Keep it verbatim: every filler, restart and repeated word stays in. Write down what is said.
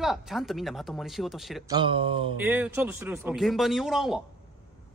はちゃんとみんなまともに仕事してる。ああ。えー、ちゃんとしてるんですか？現場におらんわ。